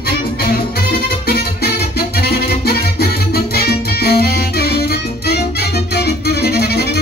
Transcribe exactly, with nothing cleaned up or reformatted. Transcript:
(no speech)